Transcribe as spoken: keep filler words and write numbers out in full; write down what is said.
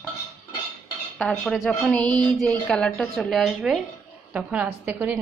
তারপরে যখন এই যে এই কালারটা চলে আসবে তখন আস্তে করে।